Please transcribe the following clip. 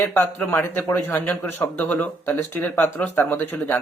পাত্র মাটিতে পড়ে ঝনঝন করে শব্দ হলো, তাহলে স্টিলের পাত্র, তার মধ্যে ছিল।